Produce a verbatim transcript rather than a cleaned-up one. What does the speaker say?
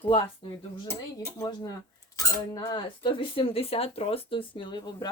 Класної довжини, їх можна на сто вісімдесят росту сміливо брати.